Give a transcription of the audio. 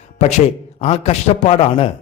പക്ഷേ ആ കഷ്ടപ്പാടാണ്.